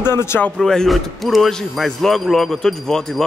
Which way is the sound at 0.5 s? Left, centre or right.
Centre.